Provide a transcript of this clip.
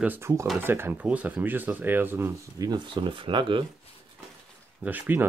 Das Tuch, aber das ist ja kein Poster. Für mich ist das eher so eine Flagge. Und da spielen auch